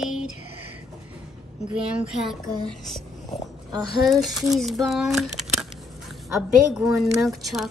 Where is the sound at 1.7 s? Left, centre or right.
Centre.